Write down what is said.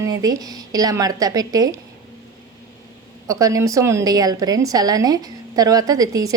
అనేది ఇలా మడత పెట్టి ఒక నిమిషం ఉండేయాలి ఫ్రెండ్స్. అలానే తర్వాత అది తీసే.